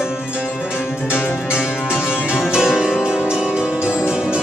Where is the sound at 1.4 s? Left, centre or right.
Centre.